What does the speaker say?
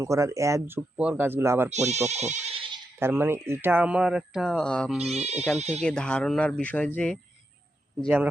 করার এক যুগ পর গাছগুলো আবার পরিপক্ক। তার মানে এটা আমার একটা এখান থেকে ধারণার বিষয় যে আমরা।